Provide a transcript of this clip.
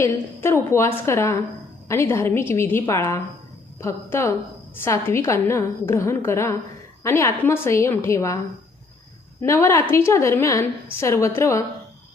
तर उपवास करा आणि धार्मिक विधी पाळा. फक्त सात्विक अन्न ग्रहण करा आणि आत्मसंयम ठेवा. नवरात्रीच्या दरम्यान सर्वत्र.